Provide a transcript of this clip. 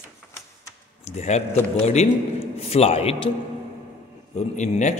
They help the bird in flight. In next.